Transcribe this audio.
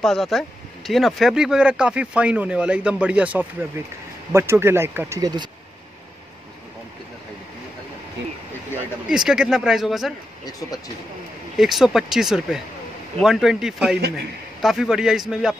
पास आता है, ठीक है ना। फैब्रिक वगैरह काफ़ी फाइन होने वाला है, एकदम बढ़िया सॉफ्ट फैब्रिक बच्चों के लायक का, ठीक है। दूसरा इसका कितना प्राइस होगा सर? 125। 125 रुपये, 125 में। काफ़ी बढ़िया। इसमें भी आपको।